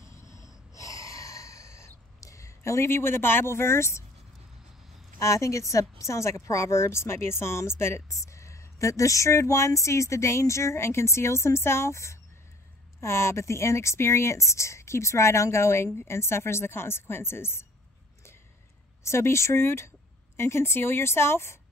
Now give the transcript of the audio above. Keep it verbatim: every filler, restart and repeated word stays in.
I leave you with a Bible verse. Uh, I think it's a, sounds like a Proverbs, might be a Psalms, but it's the, the shrewd one sees the danger and conceals himself, uh, but the inexperienced keeps right on going and suffers the consequences. So be shrewd and conceal yourself.